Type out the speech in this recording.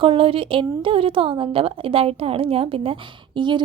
ഉള്ളൊരു എന്റെ ഒരു തോന്നലിന്റെ ഇതായിട്ടാണ് ഞാൻ പിന്നെ ഈ ഒരു.